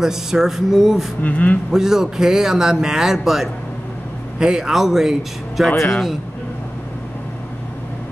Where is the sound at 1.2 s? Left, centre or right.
Left.